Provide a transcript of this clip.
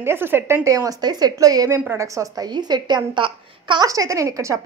అసలు సెట్ అంటే ఏం వస్తాయి, సెట్లో ఏమేమి ప్రొడక్ట్స్ వస్తాయి, సెట్ ఎంత కాస్ట్ అయితే నేను ఇక్కడ.